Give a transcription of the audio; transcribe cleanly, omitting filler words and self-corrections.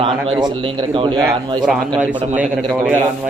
ஆண் வாரிசு இல்லைங்கிற கவலையோ, ஆண் வாரிசு ஒரு ஆண் வாரிசு இல்லைங்கிற கவலையோ, ஆண்.